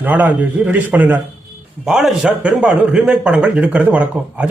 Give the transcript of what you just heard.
4ஆம் தேதி ரிலீஸ் பண்ணினார். பாலாஜி சார் பெரும்பாலும் ரீமேக் படங்கள் எடுக்கிறது வழக்கம்.